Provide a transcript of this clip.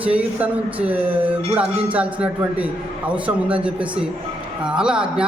చేయూతను కూడా అందించాల్సినటువంటి అవసరం ఉందని చెప్పేసి అలా.